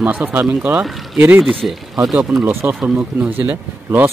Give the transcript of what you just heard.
মাছৰ ফাৰ্মিং কৰা এৰি দিছে, হয়তো আপুনি লছৰ সন্মুখীন হৈছিলে, লছ।